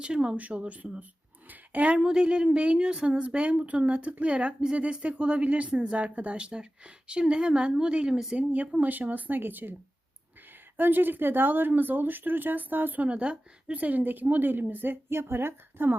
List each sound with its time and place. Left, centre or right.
0.0 s speech: centre
1.5 s a sound: right
2.0 s speech: centre; by 9.7 s right
10.8 s speech: right